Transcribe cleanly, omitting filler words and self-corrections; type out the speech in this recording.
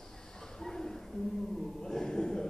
Ooh.